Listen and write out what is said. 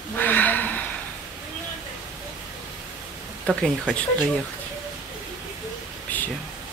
Так я не хочу туда ехать. Вообще.